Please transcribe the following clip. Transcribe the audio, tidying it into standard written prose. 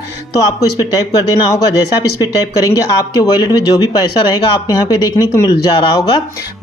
तो आपको इस पर टाइप कर देना होगा। जैसे आप इस पर टाइप करेंगे आपके वॉलेट में जो भी पैसा रहेगा आपको यहाँ पे देखने को मिल जा रहा होगा।